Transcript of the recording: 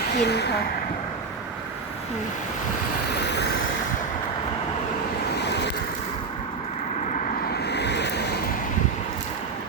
กินค่ะ